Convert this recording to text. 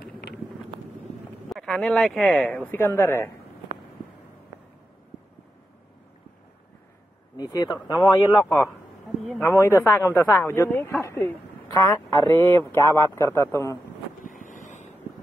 खाने लायक है, उसी के अंदर है। नीचे तो ngamo ये lock ngamo itu sah, kamu sah wujud. नहीं खाते। खा, अरे क्या बात करता तुम।